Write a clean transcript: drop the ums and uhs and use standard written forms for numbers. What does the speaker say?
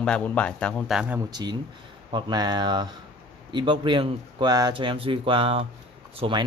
0347 808 219 hoặc là inbox riêng qua cho em Duy qua số máy.